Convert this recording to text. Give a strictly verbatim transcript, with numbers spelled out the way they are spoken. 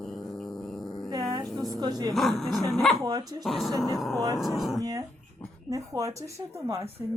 Де ж, ну скажи мені, ти ще не хочеш, ти ще не хочеш, ні? Не хочеш ще, Томася?